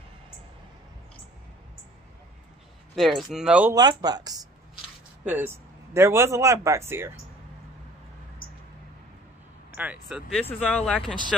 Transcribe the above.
There's no lockbox. Because there was a lockbox here. All right, so this is all I can show.